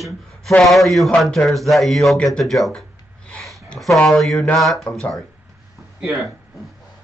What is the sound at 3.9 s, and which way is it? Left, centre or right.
Speech, centre.